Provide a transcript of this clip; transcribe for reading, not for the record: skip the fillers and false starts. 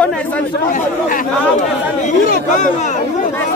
Unaweza.